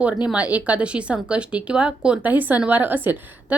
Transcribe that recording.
पौर्णिमा, एकादशी, संकष्टी किंवा कोणताही सणवार असेल तर.